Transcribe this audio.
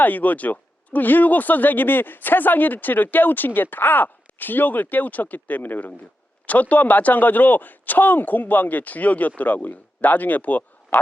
이거죠. 그 이율곡 선생님이 세상 이치를 깨우친 게 다 주역을 깨우쳤기 때문에 그런 게요. 저 또한 마찬가지로 처음 공부한 게 주역이었더라고요. 나중에.